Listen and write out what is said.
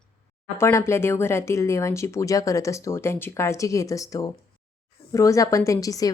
आपण आपल्या देवघरातील देवांची पूजा करत असतो, त्यांची काळजी घेत असतो. रोज आपण त्यांची सेवा.